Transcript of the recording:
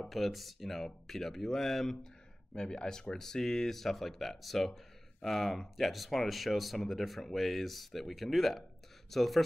Outputs, you know, PWM, maybe I2C, stuff like that. So yeah, just wanted to show some of the different ways that we can do that. So the first